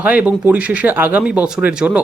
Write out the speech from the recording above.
হয় এবং পরিশেষে আগামী বছরের জন্য।